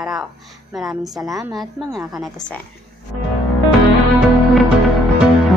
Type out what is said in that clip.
Araw. Maraming salamat, mga kanetizen.